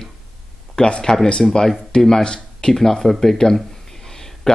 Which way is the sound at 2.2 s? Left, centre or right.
Left.